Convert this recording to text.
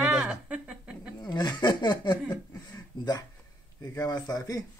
Da. E cam asta ar fi.